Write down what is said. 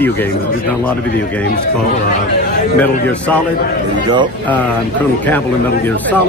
Video games. We've done a lot of video games called Metal Gear Solid. There you go. Colonel Campbell in Metal Gear Solid.